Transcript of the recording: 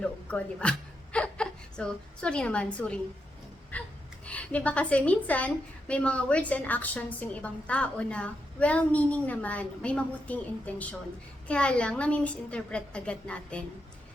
Loob ko, di ba? So, sorry naman, sorry. Di ba kasi minsan, may mga words and actions yung ibang tao na well-meaning naman, may mabuting intensyon. Kaya lang, nami-misinterpret agad natin.